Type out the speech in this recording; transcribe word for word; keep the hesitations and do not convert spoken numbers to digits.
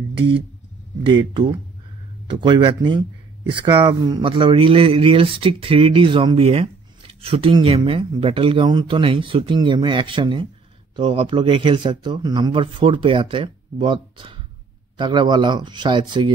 D day to, तो कोई बात नहीं। इसका मतलब realistic three D zombie है, शूटिंग गेम है, बैटल ग्राउंड तो नहीं, शूटिंग गेम है, एक्शन है, तो आप लोग ये खेल सकते हो। नंबर फोर पे आते हैं, बहुत तगड़ा वाला शायद से।